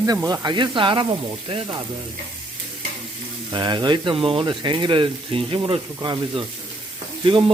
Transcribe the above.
근데 뭐 하겠어 알아보면 못해 다들. 예, 하여튼 뭐 오늘 생일을 진심으로 축하하면서 지금.